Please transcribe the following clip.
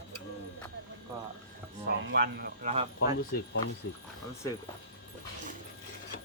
ก็2 วันแล้วครับ ความรู้สึกความรู้สึก รู้สึก